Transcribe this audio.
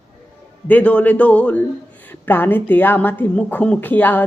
দে দোলে দোল, প্রাণেতে আমাতে মুখোমুখি আজ।